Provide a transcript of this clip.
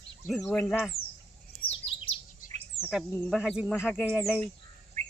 भिगवणला. आता भाजी महाग आहे लई.